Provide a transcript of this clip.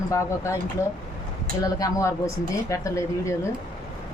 బాగోక ఇంట్లో పిల్లలకి అమ్మవారు పోసింది, పెడతలేదు వీడియోలు.